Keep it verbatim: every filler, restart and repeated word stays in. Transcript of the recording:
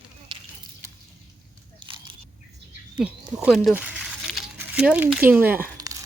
นี่ทุกคนดู เยอะจริงๆเลยอะ